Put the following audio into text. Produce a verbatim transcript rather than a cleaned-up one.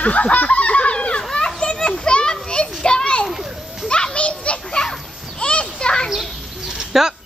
The craft is done. That means the craft is done. Yep.